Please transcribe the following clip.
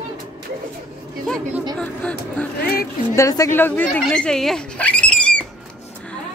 दर्शक लोग भी दिखने चाहिए।